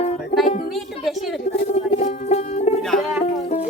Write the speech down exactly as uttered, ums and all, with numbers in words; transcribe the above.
ভাই, তুমি একটু বেশি হতে পারো ভাই।